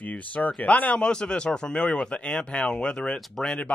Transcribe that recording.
Fuse circuits. By now, most of us are familiar with the Amphound, whether it's branded by